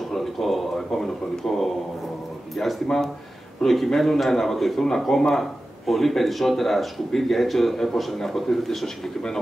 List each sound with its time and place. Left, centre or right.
0.1 s a man's voice: centre